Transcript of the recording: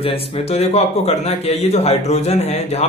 में। तो देखो आपको करना क्या है, ये जो हाइड्रोजन है जहां